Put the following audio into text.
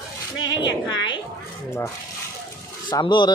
แม่ให้อยากขาย มา3 โลเด้อ